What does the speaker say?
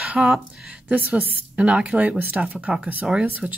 Top. This was inoculated with Staphylococcus aureus, which